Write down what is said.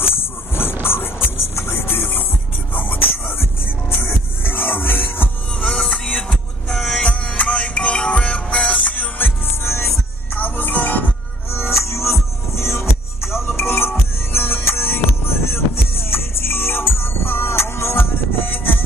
Something crack this late in the weekend, I'ma try to get that. I see her do a thing, might wanna rap, but she'll make you sing. I was on her, she was on him. She all up on my thing, on the thing, on her hip. She ATL top five, don't know how to act.